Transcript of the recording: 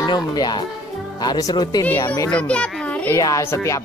Minum ya. Harus rutin ya minum. Setiap hari. Iya, setiap.